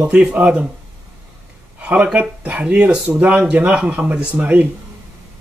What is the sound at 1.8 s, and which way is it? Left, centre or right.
Speech, right.